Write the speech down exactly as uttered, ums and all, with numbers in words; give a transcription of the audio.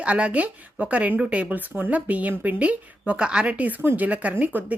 అలాగే ఒక రెండు టేబుల్ స్పూన్ల బియ్యం పిండి, ఒక అర టీ స్పూన్ జీలకర్రని కొద్దిగా.